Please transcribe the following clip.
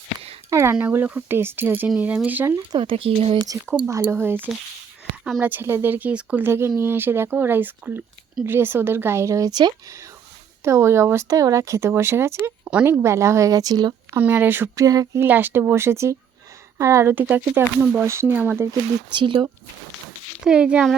আর রান্নাগুলো খুব টেস্টি হয়েছে, নিরামিষ রান্না তো, ওতে কী হয়েছে, খুব ভালো হয়েছে। আমরা ছেলেদেরকে স্কুল থেকে নিয়ে এসে দেখো ওরা স্কুল ড্রেস ওদের গায়ে রয়েছে, তো ওই অবস্থায় ওরা খেতে বসে গেছে। অনেক বেলা হয়ে গেছিলো। আমি আর এই সুপ্রিয়া কাকি লাস্টে বসেছি, আর আরতি কাকি তো এখনও বসেনি, আমাদেরকে দিচ্ছিল। তো এই যে আমরা।